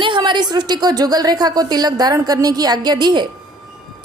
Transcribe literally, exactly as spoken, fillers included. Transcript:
हमारी सृष्टि को जुगल रेखा को तिलक धारण करने की आज्ञा दी है।